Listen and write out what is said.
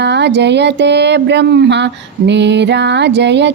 జయతే బ్రహ్మ నీరాజయ.